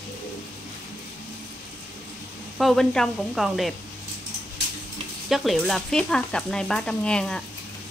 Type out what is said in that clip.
Phôi bên trong cũng còn đẹp. Chất liệu là phíp ha, cặp này 300.000 ạ.